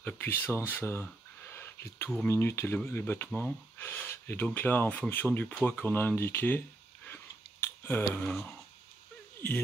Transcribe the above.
La puissance, les tours minutes et les battements. Et donc là, en fonction du poids qu'on a indiqué, il